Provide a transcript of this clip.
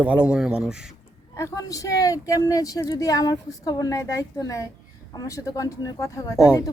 ভালো মনের মানুষ। এখন সে কেমনে, সে যদি আমার খোঁজ খবর নেয়, দায়িত্ব নেয়, আমার সাথে কন্টিনিউ কথা কয়, তাহলে তো।